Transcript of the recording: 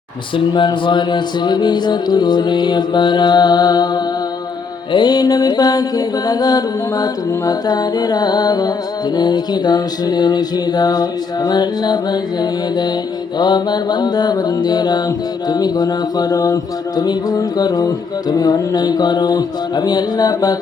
মুসলমান ঘরে ছেলেমেয়েরা, তরুণী আব্বারা, এই নবী পাকের গুনাহগার উম্মাত উম্মাতারেরা, জেনে রেখে দাও, শুনে রেখে দাও, আমার আল্লাহ পাক জানিয়ে দেয়, ও আমার বান্দা বান্দিরা, তুমি গুনাহ করো, তুমি ভুল করো, তুমি অন্যায় করো, আমি আল্লাহ পাক।